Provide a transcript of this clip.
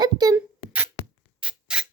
Öptüm.